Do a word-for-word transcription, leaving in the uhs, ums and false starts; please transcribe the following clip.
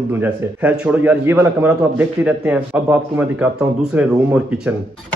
हूँ जैसे। खैर छोड़ो यार, ये वाला कमरा तो आप देखते रहते हैं। अब आपको मैं दिखाता हूँ दूसरे रूम और किचन।